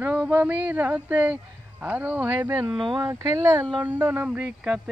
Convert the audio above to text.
আরব আমিরাতে, আরো হেবেন নোয়াখাইলা লন্ডন আমেরিকাতে।